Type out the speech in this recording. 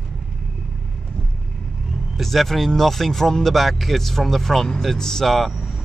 It's definitely nothing from the back, it's from the front. It's